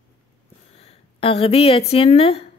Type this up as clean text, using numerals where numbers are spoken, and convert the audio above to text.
أغذية.